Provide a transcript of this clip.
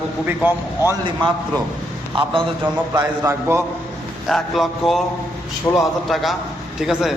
খুবই কম, অনলি মাত্র আপনাদের জন্য প্রাইস রাখবো 1,16,000 টাকা, ঠিক আছে।